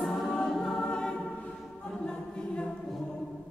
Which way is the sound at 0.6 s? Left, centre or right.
Centre.